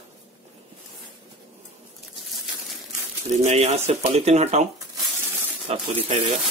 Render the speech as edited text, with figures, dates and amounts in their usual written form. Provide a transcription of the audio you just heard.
यदि मैं यहाँ से पॉलीथीन हटाऊं तो आपको दिखाई देगा।